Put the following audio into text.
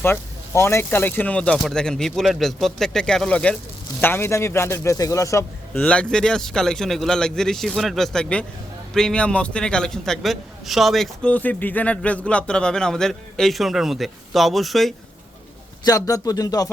Offer, অনেক কালেকশনের মধ্যে অফার। দেখেন ভিপুলের ড্রেস, প্রত্যেকটা ক্যাটালগের দামি দামি ব্র্যান্ডেড ড্রেস, এগুলো সব লাক্সারিয়াস কালেকশন, এগুলো লাক্সারি শিফনের ড্রেস থাকবে, প্রিমিয়াম মসলিনের কালেকশন থাকবে, সব এক্সক্লুসিভ ডিজাইনের ড্রেসগুলো আপনারা পাবেন আমাদের এই শোরুমটার মধ্যে। তো অবশ্যই চাঁদ রাত পর্যন্ত অফার।